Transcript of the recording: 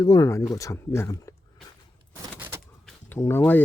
일본은 아니고 참 미안합니다. 동남아의.